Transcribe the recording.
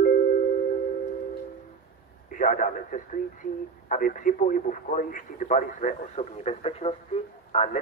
Žádáme cestující, aby při pohybu v kolejišti dbali své osobní bezpečnosti a.